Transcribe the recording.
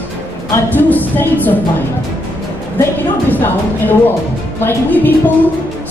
Are two states of mind. They cannot be found in the world. Like we people.